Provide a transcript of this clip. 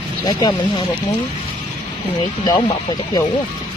Để cho mình hơi bột muối. Mình nghĩ đổ bột rồi chắc đủ rồi.